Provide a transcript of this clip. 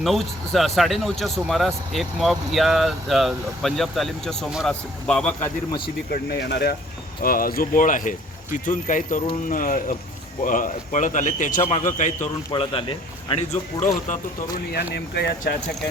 9, 9:30च्या सुमारास एक मॉब या पंजाब तालीमच्या समोर बाबा कादिर मशिदीकडनं येणाऱ्या जो बोळ आहे तिथून काही तरुण पळत आले. त्याच्या मागं काही तरुण पळत आले आणि जो पुढं होता तो तरुण या नेमका या चहाच्या.